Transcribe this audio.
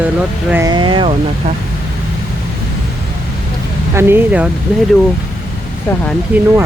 อรถแล้วนะคะ อันนี้เดี๋ยวให้ดู สถานที่นวด